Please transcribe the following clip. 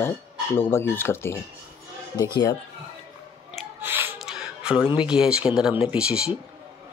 है, लोग बाग यूज़ करते हैं। देखिए आप, फ्लोरिंग भी की है इसके अंदर हमने PCC।